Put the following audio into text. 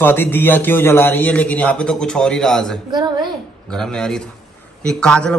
स्वाति दिया क्यों जला रही है, लेकिन यहाँ पे तो कुछ और ही राज है। गरम है, गरम है यार ये तो। ये काजल।